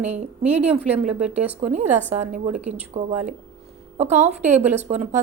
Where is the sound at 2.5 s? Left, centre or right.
Centre.